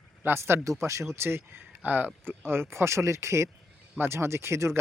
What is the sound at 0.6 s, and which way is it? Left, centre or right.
Speech, right.